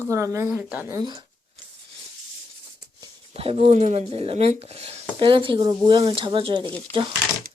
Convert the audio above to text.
그러면 일단은 팔 부분을 만들려면 빨간색으로 모양을 잡아줘야 되겠죠?